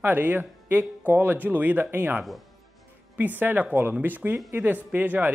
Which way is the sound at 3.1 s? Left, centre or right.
Right.